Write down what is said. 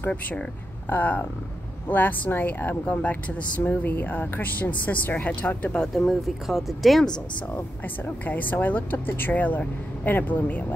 Scripture. Last night, I'm going back to this movie. Christian sister had talked about the movie called The Damsel. So I said, okay. So I looked up the trailer and it blew me away.